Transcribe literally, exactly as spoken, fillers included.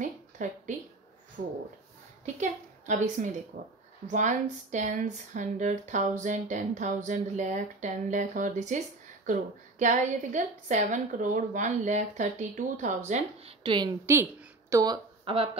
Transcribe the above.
Thirty four. ठीक है, अब इसमें देखो आप ones, tens, hundred, thousand, ten thousand, lakh, ten lakh और this is crore. क्या है ये figure? Seven crore one lakh thirty two thousand twenty. तो अब आपका।